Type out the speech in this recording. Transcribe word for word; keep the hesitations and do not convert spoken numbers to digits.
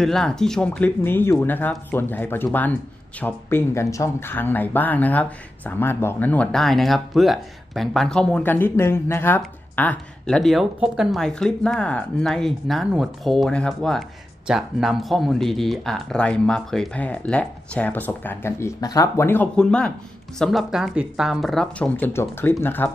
ล่ะที่ชมคลิปนี้อยู่นะครับ ส่วนใหญ่ปัจจุบันช้อปปิ้งกันช่องทางไหนบ้างนะครับ สามารถบอกน้าหนวดได้นะครับ เพื่อแบ่งปันข้อมูลกันนิดนึงนะครับอ่ะแล้วเดี๋ยวพบกันใหม่คลิปหน้าในน้าหนวดโพนะครับว่าจะนำข้อมูลดีๆ อะไรมาเผยแพร่และแชร์ประสบการณ์กันอีกนะครับ วันนี้ขอบคุณมากสำหรับการติดตามรับชมจนจบคลิปนะครับ